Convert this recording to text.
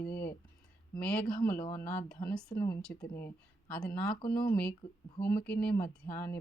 ఇదే. మేఘములో నా ధనుస్సును ఉంచితిని, అది నాకును మీకు భూమికిని మధ్య.